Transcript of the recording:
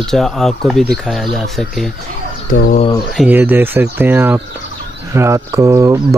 सोचा आपको भी दिखाया जा सके। तो ये देख सकते हैं आप, रात को।